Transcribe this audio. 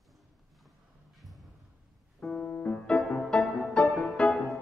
(no speech)